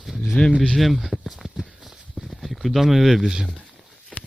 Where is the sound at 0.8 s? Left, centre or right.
Centre.